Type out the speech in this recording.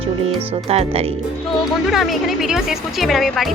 চলে এসো তাড়াতাড়ি। তো বন্ধুরা, আমি এখানে ভিডিও শেষ করছি। এবার আমি বাড়ি।